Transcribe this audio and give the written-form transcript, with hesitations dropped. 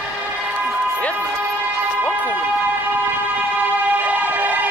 Jednak. O kurde.